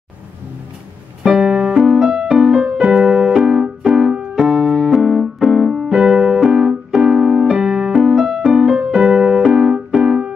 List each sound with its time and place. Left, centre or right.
1.2 s music: centre
3.6 s keyboard: centre
5.9 s music: centre